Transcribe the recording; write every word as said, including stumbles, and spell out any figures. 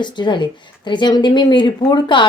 Tasty झाली. तर याच्यामध्ये मी मिरपूड, काळ.